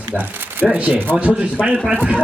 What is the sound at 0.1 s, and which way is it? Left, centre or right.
Speech, right.